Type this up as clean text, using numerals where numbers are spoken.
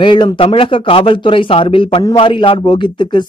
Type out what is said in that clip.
மேலும் தமிழக காவல்துறை சார்பில் பன்வாரிலால் புரோஹித்துக்கு